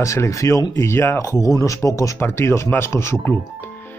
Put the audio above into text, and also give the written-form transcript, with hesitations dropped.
La selección y ya jugó unos pocos partidos más con su club.